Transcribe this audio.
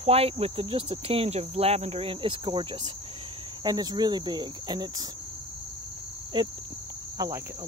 White with just a tinge of lavender in it. It's gorgeous. And it's really big. And I like it a